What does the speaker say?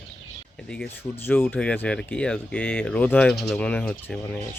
এদিকে সূর্য উঠে গেছে আর কি, আজকে রোদ হয় ভালো মনে হচ্ছে, মানে।